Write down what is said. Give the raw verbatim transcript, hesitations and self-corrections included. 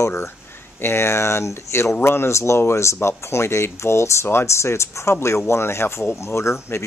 Motor, and it'll run as low as about zero point eight volts, so I'd say it's probably a one and a half volt motor, maybe.